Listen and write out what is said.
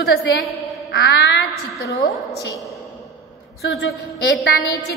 થશે? આ ચિત્રો છે. શું છે? એતાની.